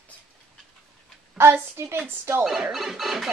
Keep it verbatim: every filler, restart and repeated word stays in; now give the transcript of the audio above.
A stupid stroller.